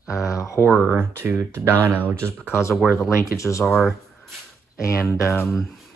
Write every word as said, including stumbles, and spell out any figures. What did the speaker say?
uh, horror to, to dyno just because of where the linkages are. And um,